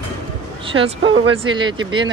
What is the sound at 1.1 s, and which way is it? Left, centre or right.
Speech, centre.